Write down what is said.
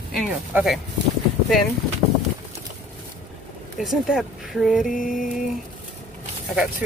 Anyway, okay. Then, isn't that pretty? I got two.